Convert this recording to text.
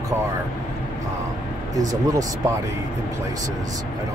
Car is a little spotty in places.